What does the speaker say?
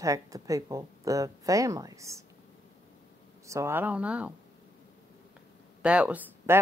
Protect the people, the families. So I don't know. That